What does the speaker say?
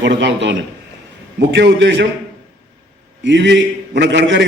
కొనసాగుతా ఉన్నాయి. ముఖ్య ఉద్దేశం ఇవి మన గడ్కరీ.